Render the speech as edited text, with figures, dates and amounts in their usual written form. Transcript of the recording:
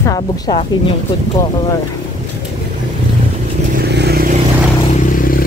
Sabog sa akin yung food color.